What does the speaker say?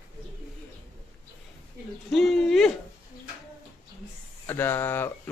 Ih. Ada.